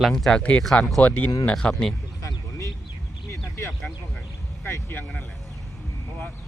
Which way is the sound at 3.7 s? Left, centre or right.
Centre.